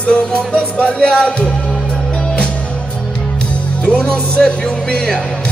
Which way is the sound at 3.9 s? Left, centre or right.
Left.